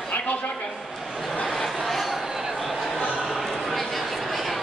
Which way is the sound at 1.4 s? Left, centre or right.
Centre.